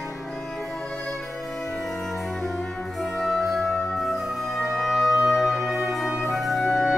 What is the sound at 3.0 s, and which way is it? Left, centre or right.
Music, centre.